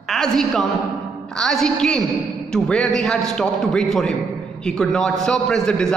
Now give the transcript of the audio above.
As he came to where they had stopped to wait for him, he could not suppress the desire.